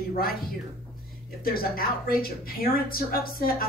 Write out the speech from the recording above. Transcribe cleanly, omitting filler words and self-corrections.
Be right here. If there's an outrage or parents are upset, I